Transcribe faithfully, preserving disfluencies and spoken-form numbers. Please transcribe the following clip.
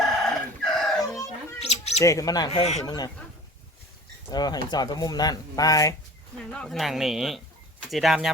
เจ๊ขึ้นมานั่งเพิ่งถึงมึงนะ เออให้จอดตรงมุมนั่นไป นั่งหนี จีดามยา